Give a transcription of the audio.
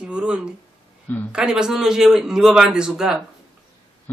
I Burundi. Kandi bazi noneho jewe nibo bandeze ubwabo.